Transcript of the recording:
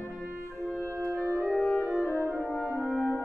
(no speech)